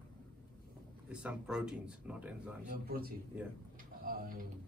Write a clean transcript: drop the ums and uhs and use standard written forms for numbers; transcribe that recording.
It's some proteins, not enzymes. Yeah, protein. Yeah.